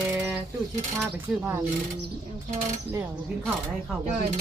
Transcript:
ตู้ชิดพาไปซื้อ บ้าน ยังพอ แล้ว กินข้าวได้ข้าวบ่กิน